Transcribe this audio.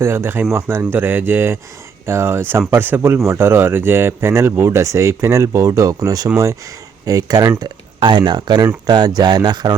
দেখাইমু আপনার ভিতরে যে সাবমার্সিবল মোটরের যে প্যানেল বোর্ড আছে, এই প্যানেল বোর্ডও কোনো সময় এই কারেন্ট আয় না, কারেন্টটা যায় না। কারণ।